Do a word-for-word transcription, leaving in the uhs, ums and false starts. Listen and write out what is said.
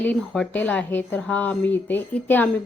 Hotel आहे. तर हा आम्ही इथे इथे आम्ही.